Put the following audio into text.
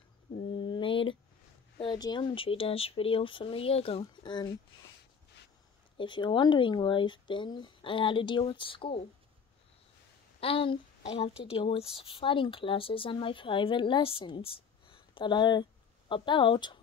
Made the Geometry Dash video from a year ago, and if you're wondering where I've been, I had to deal with school. And I have to deal with fighting classes and my private lessons that are about